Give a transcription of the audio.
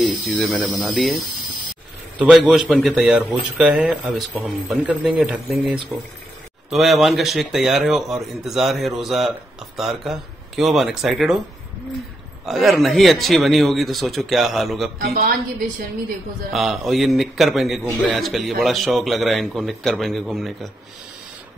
चीजें मैंने बना दी है। तो भाई गोश्त बन के तैयार हो चुका है। अब इसको हम बंद कर देंगे, ढक देंगे इसको। तो भाई अबान का शेक तैयार है और इंतजार है रोजा अफ्तार का। क्यों अबान, एक्साइटेड हो? अगर नहीं अच्छी बनी होगी तो सोचो क्या हाल होगा। अबान की बेशर्मी देखो जरा। हाँ, और ये निक्कर पहन के घूम रहे हैं आजकल, ये बड़ा शौक लग रहा है इनको निक्कर पहन के घूमने का।